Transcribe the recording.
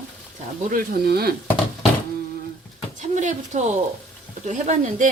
자, 물을 저는 찬물에부터 또 해봤는데.